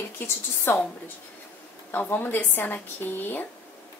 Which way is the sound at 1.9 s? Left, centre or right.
Left.